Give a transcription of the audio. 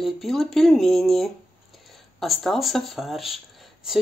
Лепила пельмени. Остался фарш.